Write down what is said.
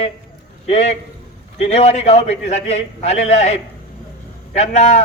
हे तिन्हेवाडी गाव भेटीसाठी आलेले आहेत. त्यांना.